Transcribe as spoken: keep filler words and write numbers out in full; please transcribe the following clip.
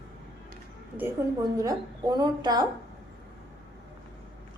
দেখুন বন্ধুরা, কোনোটাও।